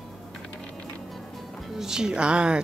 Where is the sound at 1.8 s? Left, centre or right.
Centre.